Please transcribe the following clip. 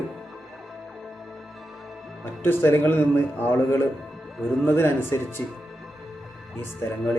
മറ്റു സ്ഥലങ്ങളിൽ നിന്ന് ആളുകൾ വരുന്നതിനനുസരിച്ച് ഈ സ്ഥലങ്ങളിൽ.